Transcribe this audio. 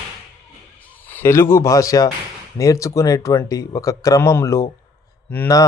తెలుగు భాష నేర్చుకునేటువంటి ఒక క్రమంలో నా.